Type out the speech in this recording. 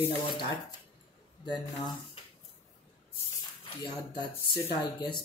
About that. Then yeah, that's it, I guess.